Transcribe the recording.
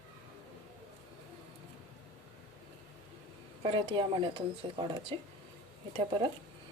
परत या मण्यातून सुई काढायची. इथे परत.